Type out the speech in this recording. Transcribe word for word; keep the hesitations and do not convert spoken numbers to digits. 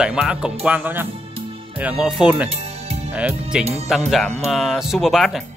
Giải mã cổng quang các bác nhá. Đây là ngõ phone này. Đấy, chỉnh tăng giảm uh, super bass này.